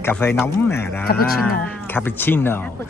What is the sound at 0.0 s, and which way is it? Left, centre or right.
Speech, centre.